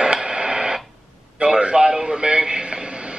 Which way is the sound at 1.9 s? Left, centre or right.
Right.